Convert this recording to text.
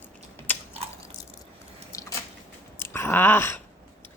আহ।